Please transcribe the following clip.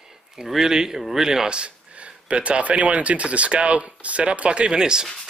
Really, really nice. But if anyone's into the scale setup, like even this.